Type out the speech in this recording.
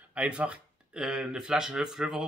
Einfach eine Flasche River.